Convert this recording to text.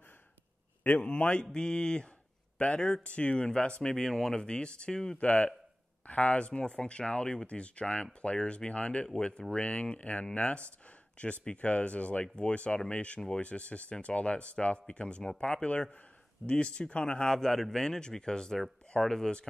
It might be better to invest maybe in one of these two that has more functionality with these giant players behind it with Ring and Nest, just because as like voice automation, voice assistants, all that stuff becomes more popular. These two kind of have that advantage because they're part of those